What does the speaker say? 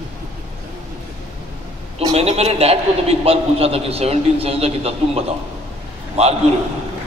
तो मैंने मेरे डैड को तभी एक बार पूछा था कि 17 7 कितना, तुम बताओ, मार क्यों रहे हो?